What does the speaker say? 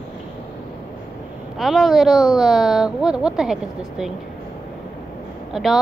I'm a little, what the heck is this thing? A dog?